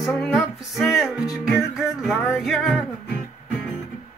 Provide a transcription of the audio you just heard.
Not for sale, but you get a good lawyer.